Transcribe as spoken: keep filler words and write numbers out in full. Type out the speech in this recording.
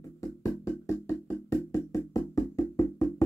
(no speech)